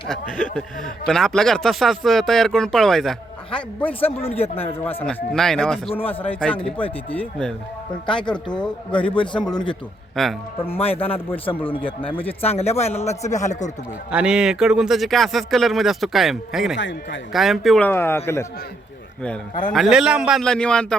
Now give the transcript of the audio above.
पण आपला घरचा सास तयार करून पळवायचा. हाय, बैल सांभाळून घेत नाही वासरा. नाही ना, वासरा. दोन वासरा चांगली आहे ती. पळते ती. पण काय करतो, घरी बैल सांभाळून घेतो, पण मैदानात बैल सांभाळून घेत नाही. म्हणजे चांगल्या बैलालाच बी हाल करतो बैल. आणि कडगुंचाचे काय असाच कलर मध्ये असतो कायम, आहे की नाही? कायम कायम. कायम पिवळा कलर. आणि लय लांब बांधला निवांत.